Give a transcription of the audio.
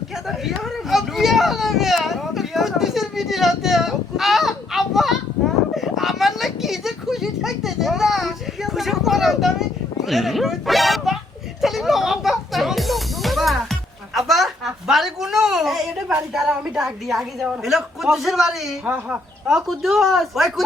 বিয়ে হলো বিয়া কুদ্দুসের বিটির হাতে। আব্বা, আমার না কি যে খুশি থাকতেছে না, খুশি করার আমি। আব্বা, চলি লো আব্বা, আব্বা, আব্বা, বাড়ি কোনো? এটা বাড়ি, দাঁড়া, আমি ডাক দিই, আগে যাও না। এলো কুদ্দুসের বাড়ি। হ্যাঁ হ্যাঁ, ও কুদ্দুস। ওই।